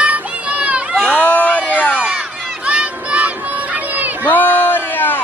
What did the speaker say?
Morya! Morya!